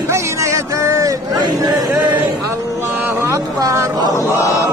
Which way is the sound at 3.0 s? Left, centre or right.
Right.